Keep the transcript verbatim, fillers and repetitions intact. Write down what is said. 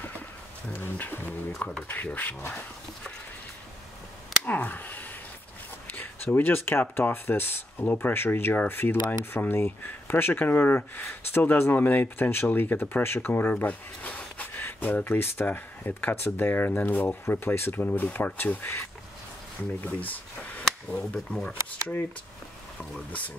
And maybe cut it here somewhere. So we just capped off this low pressure E G R feed line from the pressure converter. Still doesn't eliminate potential leak at the pressure converter, but, but at least uh, it cuts it there, and then we'll replace it when we do part two. Make these a little bit more straight, all at the same